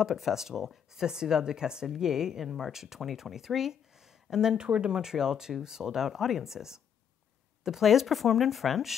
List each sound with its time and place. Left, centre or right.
0.1 s speech: centre
4.6 s speech: right
4.9 s speech: centre